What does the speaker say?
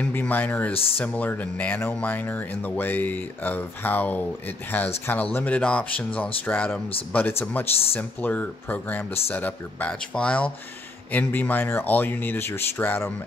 NBMiner is similar to NanoMiner in the way of how it has kind of limited options on stratums, but it's a much simpler program to set up your batch file. NBMiner, all you need is your stratum